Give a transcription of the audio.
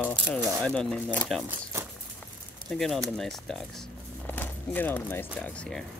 Oh, hello. I don't need no jumps. I get all the nice dogs. I get all the nice dogs here.